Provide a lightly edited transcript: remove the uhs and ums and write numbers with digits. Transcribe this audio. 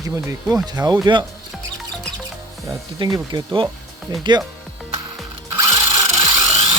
기본도 있고 좌우 조향. 자, 또 당겨볼게요. 또 당길게요.